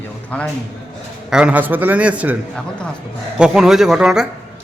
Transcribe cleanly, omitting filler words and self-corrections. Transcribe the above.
যাবো, থানায় নিয়ে যাবো। এখন হাসপাতালে নিয়ে এসেছিলেন? এখন তো হাসপাতালে। কখন হয়েছে ঘটনাটা?